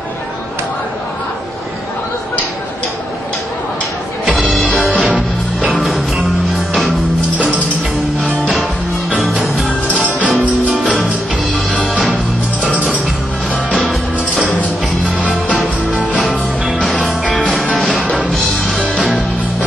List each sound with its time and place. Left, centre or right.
4.3 s music: centre
9.1 s music: centre
9.7 s music: left
11.5 s music: left
13.7 s music: left
14.3 s music: centre
16.3 s music: right
16.8 s music: centre
17.3 s music: centre
18.0 s music: left